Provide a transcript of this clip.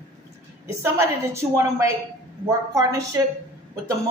It's somebody that you want to make work partnership with the